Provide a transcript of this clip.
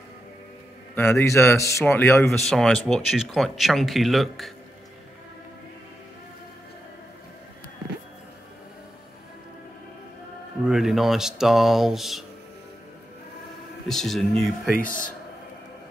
Now these are slightly oversized watches, quite chunky look. Really nice dials. This is a new piece.